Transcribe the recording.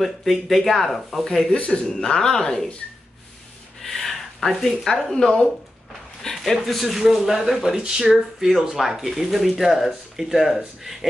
But they got them. Okay, this is nice. I don't know if this is real leather, but it sure feels like it. It really does. It does.